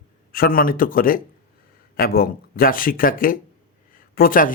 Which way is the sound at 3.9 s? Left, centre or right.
Left.